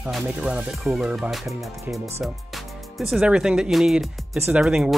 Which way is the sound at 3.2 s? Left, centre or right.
Centre.